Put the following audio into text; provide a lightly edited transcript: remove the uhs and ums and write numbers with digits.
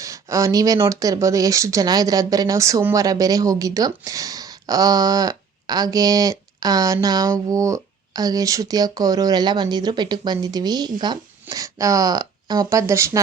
ನೀವೇ ನೋಡ್ತಿರ್ಬೋದು ಎಷ್ಟು ಜನ ಇದ್ದಾರೆ. ಅದು ಬೇರೆ ನಾವು ಸೋಮವಾರ ಬೇರೆ ಹೋಗಿದ್ದು. ಹಾಗೆ ನಾವು ಹಾಗೆ ಶ್ರುತಿ ಅಕ್ಕ ಅವರೆಲ್ಲ ಬಂದಿದ್ದರು. ಬೆಟ್ಟಕ್ಕೆ ಬಂದಿದ್ದೀವಿ ಈಗ. ನಮ್ಮಪ್ಪ ದರ್ಶನ.